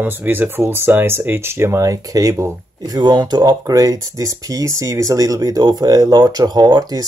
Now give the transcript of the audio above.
Comes with a full-size HDMI cable. If you want to upgrade this PC with a little bit of a larger hard disk,